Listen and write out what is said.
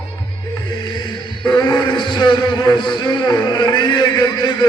আমার সর্বস্ব হারিয়ে গেছে।